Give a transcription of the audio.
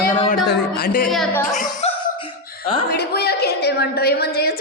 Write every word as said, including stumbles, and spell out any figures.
పడుతుంది అంటే విడిపోయాక? ఆ? విడిపోయాక ఏం చేయమంటావు? ఏమని చేయొచ్చు?